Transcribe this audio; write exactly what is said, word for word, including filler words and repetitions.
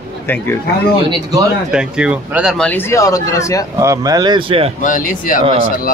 Thank you. You need gold? Thank you. Brother, Malaysia or Indonesia? Uh, Malaysia. Malaysia, Ah. mashallah.